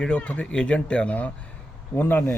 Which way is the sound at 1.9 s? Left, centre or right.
Left.